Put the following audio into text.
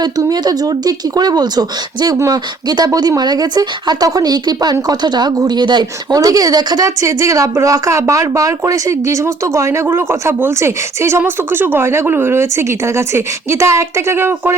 তুমি এত জোর দিয়ে কি করে বলছো যে গীতা বৌদি মারা গেছে? আর তখন এই কৃপান কথাটা ঘুরিয়ে দেয়। অন্যদিকে দেখা যাচ্ছে যে রাকা বারবার করে সেই যে সমস্ত গয়নাগুলোর কথা বলছে, সেই সমস্ত কিছু গয়নাগুলো রয়েছে গীতার কাছে। গীতা একটা একটা করে।